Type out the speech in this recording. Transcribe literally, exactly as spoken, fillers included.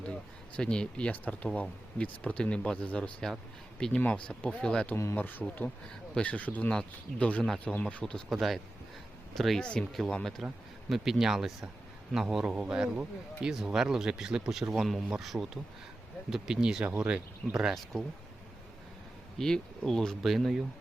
Сьогодні я стартував від спортивної бази Заросляк, піднімався по фіолетовому маршруту. Пише, що довжина цього маршруту складає три і сім кілометра. Ми піднялися на гору Говерлу і з Говерли вже пішли по червоному маршруту до підніжжя гори Брескул і ложбиною.